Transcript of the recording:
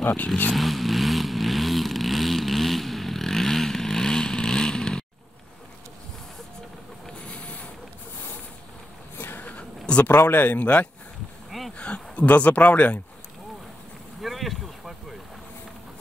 Отлично. Заправляем, да? Да, заправляем. Нервишки успокоить.